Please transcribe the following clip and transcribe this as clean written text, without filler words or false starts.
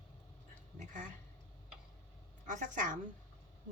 นะคะ เอาสักสาม